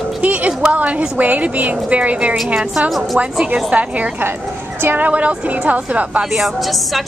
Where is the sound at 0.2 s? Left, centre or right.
Right.